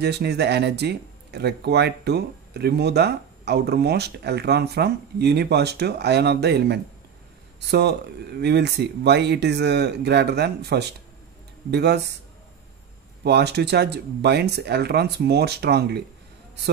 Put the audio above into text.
Is the energy required to remove the outermost electron from unipositive ion of the element. So we will see why it is greater than first, because positive charge binds electrons more strongly. So